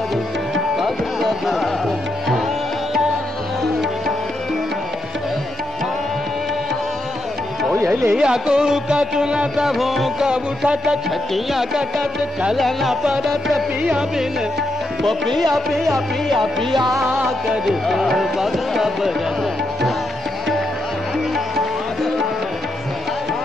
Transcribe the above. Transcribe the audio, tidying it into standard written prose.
कोयलिया को कचुनत भूख उठत छतिया कटत चलन परत पिया बिन पपिया पिया पिया पिया कर बदुआ बरत।